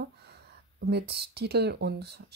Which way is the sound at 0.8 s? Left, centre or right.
Right.